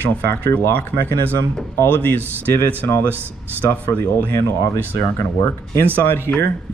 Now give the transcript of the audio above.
Factory lock mechanism. All of these divots and all this stuff for the old handle obviously aren't going to work. Inside here,